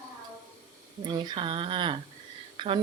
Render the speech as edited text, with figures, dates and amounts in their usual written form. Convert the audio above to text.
นี่ค่ะ ข้าว